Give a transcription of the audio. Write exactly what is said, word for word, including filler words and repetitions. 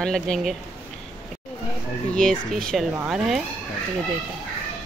लग जाएंगे। ये इसकी शलवार है, ये देखें।